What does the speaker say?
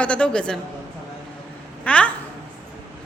होता दोघ जण. हा.